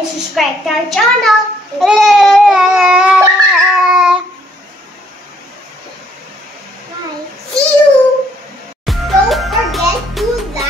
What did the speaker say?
Subscribe to our channel. Bye. See you. Don't forget to like.